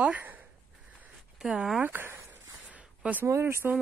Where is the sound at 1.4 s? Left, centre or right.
Centre.